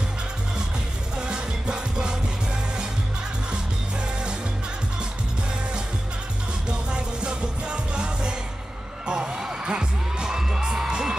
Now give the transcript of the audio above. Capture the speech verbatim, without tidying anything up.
너 말곤 전부 평범해. 어,